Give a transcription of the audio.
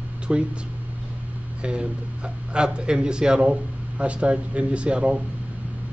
Tweet and at NG Seattle, hashtag NG Seattle.